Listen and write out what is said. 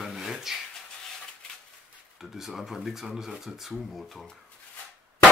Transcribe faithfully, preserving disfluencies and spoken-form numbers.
Keine Edge. Das ist einfach nichts anderes als eine Zumutung.